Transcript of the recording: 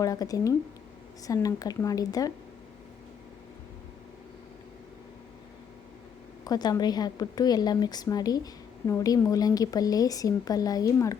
ಹಾಕ್ಕೊಳಕತ್ತೀನಿ ಸಣ್ಣಗೆ ಕಟ್ ಮಾಡಿದ್ದ. ಕೊತ್ತಂಬರಿ ಹಾಕಿಬಿಟ್ಟು ಎಲ್ಲ ಮಿಕ್ಸ್ ಮಾಡಿ ನೋಡಿ, ಮೂಲಂಗಿ ಪಲ್ಯ ಸಿಂಪಲ್ಲಾಗಿ.